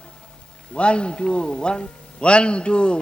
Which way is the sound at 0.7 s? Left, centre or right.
Left.